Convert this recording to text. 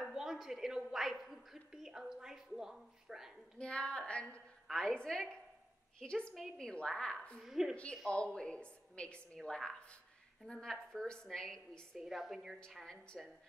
Wanted in a wife who could be a lifelong friend. Yeah, and Isaac, he just made me laugh. He always makes me laugh. And then that first night we stayed up in your tent and